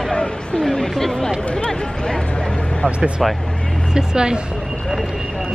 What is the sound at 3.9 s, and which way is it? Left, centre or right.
Speech, right.